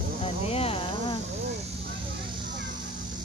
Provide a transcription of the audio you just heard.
아니야.